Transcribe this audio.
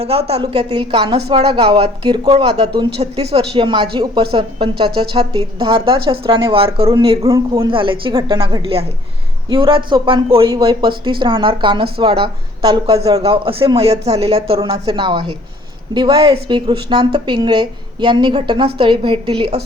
जळगाव तालुक्यातील कानसवाडा गावात किरकोळ वादातून 36 वर्षीय माजी उपसरपंचाच्या छातीत धारदार शस्त्राने वार करून निर्घृण खून झाल्याची घटना घडली आहे. युवराज सोपान कोळी, वय 35, राहणार कानसवाडा, तालुका जळगाव असे मयत झालेल्या तरुणाचे नाव आहे. DYSP Krishnant Pingale यांनी घटनास्थळी भेट दिली.